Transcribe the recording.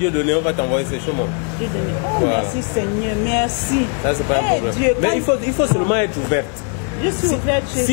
Dieu donné, on va t'envoyer ces chemins. Dieu donné. Oh, voilà. Merci Seigneur, merci. Ça, c'est pas un problème. Dieu, mais il faut seulement être ouverte. Je suis ouverte.